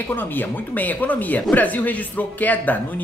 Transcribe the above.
Economia. Muito bem, economia. O Brasil registrou queda no